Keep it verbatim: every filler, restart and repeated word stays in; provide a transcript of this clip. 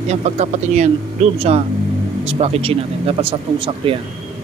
Yan, pagtapatin nyo yan dun sa sprocket chain natin. Dapat saktong-sakto yan.